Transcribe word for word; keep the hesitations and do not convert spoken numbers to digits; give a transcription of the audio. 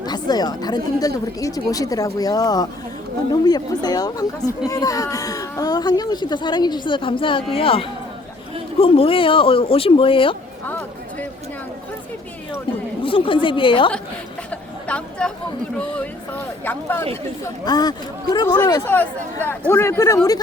봤어요. 다른 팀들도 그렇게 일찍 오시더라고요. 어, 너무 예쁘세요. 반갑습니다. 어, 황영웅 씨도 사랑해 주셔서 감사하고요. 그건 뭐예요? 어, 옷이 뭐예요? 아, 그 저희 그냥 컨셉이에요. 무슨 컨셉이에요? 남자복으로 해서 양반. 아, 그럼 오늘 조선에서 왔습니다. 오늘 그럼 우리.